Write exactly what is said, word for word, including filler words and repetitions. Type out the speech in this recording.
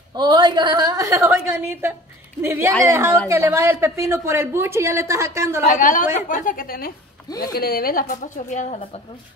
Oiga, oiga, Anita. Ni bien le he dejado que le baje el pepino por el buche, ya le está sacando la otra la otra puesta que tenés. La que le debes las papas chorreadas a la patrona.